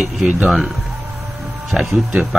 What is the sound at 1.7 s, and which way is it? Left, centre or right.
Speech, centre.